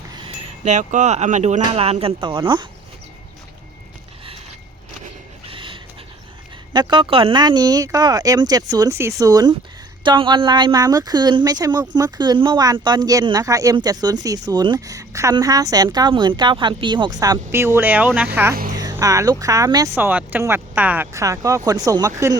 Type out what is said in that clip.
แล้วก็เอามาดูหน้าร้านกันต่อเนาะ แล้วก็ก่อนหน้านี้ก็ M7040 จองออนไลน์มาเมื่อคืน ไม่ใช่เมื่อคืนเมื่อวานตอนเย็นนะคะ M7040 คัน 599,000 ปี 63 ปิวแล้วนะคะ ลูกค้าแม่สอดจังหวัดตากค่ะ ก็ขนส่งมาขึ้น